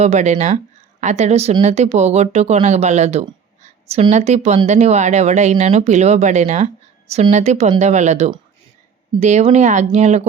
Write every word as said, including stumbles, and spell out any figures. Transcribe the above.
పిలువబడిన అతడు సున్నతి పోగొట్టుకొనవలదు. సున్నతి పొందని వాడెవడైనను పిలువబడిన సున్నతి పొందవలదు. దేవుని ఆజ్ఞలకు.